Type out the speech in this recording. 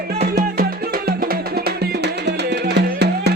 శత్రువులకు ఉక్కుమని ఊగలేరా.